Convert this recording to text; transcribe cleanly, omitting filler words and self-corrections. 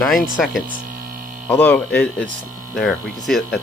9 seconds. Although it's there, we can see it at